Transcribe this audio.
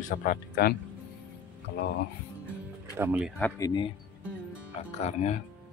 Bisa perhatikan kalau kita melihat ini akarnya.